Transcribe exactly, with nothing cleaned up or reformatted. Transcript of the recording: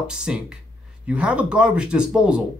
Sink. You have a garbage disposal.